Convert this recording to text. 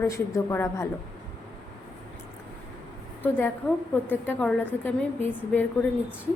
সিদ্ধ করা ভালো। তো দেখো, প্রত্যেকটা করলা থেকে আমি বীজ বের করে নিচ্ছি।